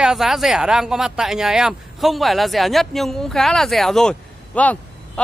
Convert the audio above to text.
Giá rẻ đang có mặt tại nhà em, không phải là rẻ nhất nhưng cũng khá là rẻ rồi. Vâng.